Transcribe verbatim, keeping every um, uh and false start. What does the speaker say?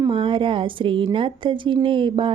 મારા શ્રીનાથજીને.